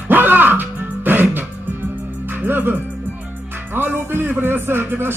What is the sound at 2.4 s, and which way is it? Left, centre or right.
Speech, right.